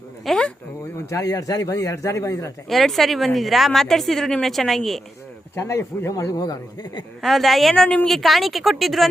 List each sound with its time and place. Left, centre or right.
0.3 s speech: centre
1.1 s speech: left
2.6 s speech: centre
5.5 s speech: left
7.2 s speech: centre
8.0 s speech: centre